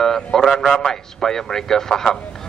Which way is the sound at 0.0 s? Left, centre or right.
Centre.